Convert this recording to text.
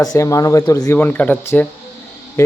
আছে, মানবেতর জীবন কাটাচ্ছে।